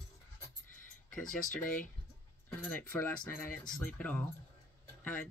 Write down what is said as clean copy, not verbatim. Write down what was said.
Because yesterday and the night before last night, I didn't sleep at all. I